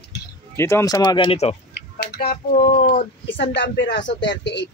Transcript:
Dito ma'am sa mga ganito. Pagka po 100 piraso, 38.